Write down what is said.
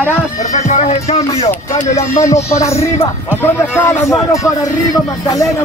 Perfecto, ahora es el cambio. Dale la mano para arriba. ¿Dónde está la mano para arriba, Magdalena?